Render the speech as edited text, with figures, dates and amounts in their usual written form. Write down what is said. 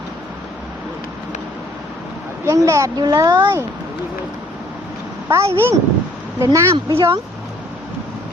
ยังแดดอยู่เลย ไปวิ่งเล่นน้ำพี่ชง